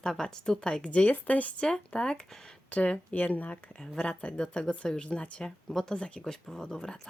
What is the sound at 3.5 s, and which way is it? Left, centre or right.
A woman's voice, left.